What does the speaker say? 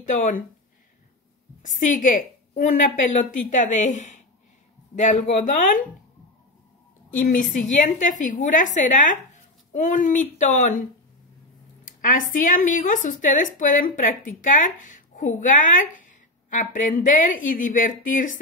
Sigue una pelotita de algodón y mi siguiente figura será un mitón. Así, amigos, ustedes pueden practicar, jugar, aprender y divertirse.